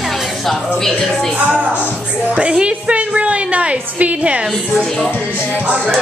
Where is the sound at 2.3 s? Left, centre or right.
Centre.